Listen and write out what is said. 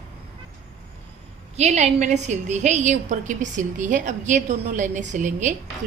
ये लाइन मैंने सिल दी है, ये ऊपर की भी सिल दी है। अब ये दोनों लाइनें सिलेंगे। तो